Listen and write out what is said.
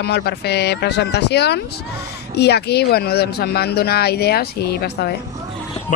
Molt per fer presentacions i aquí, bueno, doncs em van donar idees i va estar bé.